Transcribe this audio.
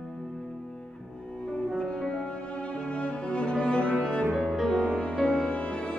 (no speech)